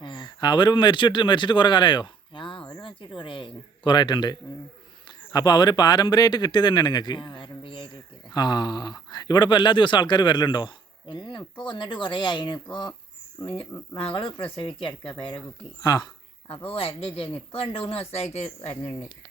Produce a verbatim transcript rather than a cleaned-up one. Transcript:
അവർ മരിച്ചിട്ട് മരിച്ചിട്ട് കുറേ കാലമായോ? ആ, അവർ മരിച്ചിട്ട് കുറേ ആയിരുന്നു. കുറേ ആയിട്ടുണ്ട്. അപ്പോൾ അവർ പാരമ്പര്യമായിട്ട് കിട്ടിയത് തന്നെയാണ് നിങ്ങൾക്ക്? ആ, പാരമ്പര്യമായിട്ട് കിട്ടിയതാ. ആ, ഇവിടെ ഇപ്പോൾ എല്ലാ ദിവസവും ആൾക്കാർ വരലുണ്ടോ? എന്നും ഇപ്പോൾ വന്നിട്ട് കുറേ ആയിന്. ഇപ്പോൾ മകള് പ്രസവിച്ച് കിടക്കുക, പേരക്കുട്ടി. ആ. അപ്പോൾ വരലില്ലായിരുന്നു. ഇപ്പോൾ രണ്ട് മൂന്ന് ദിവസമായിട്ട് വരുന്നുണ്ട്.